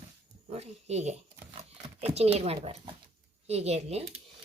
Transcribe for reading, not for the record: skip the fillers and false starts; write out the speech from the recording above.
ನೋಡಿ, ಹೀಗೆ ಹೆಚ್ಚು ನೀರು ಮಾಡಬಾರ್ದು, ಹೀಗೆ ಇರಲಿ.